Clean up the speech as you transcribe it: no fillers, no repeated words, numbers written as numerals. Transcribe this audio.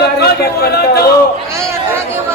ಇರ್ತಕ್ಕಂಥವ್ರು.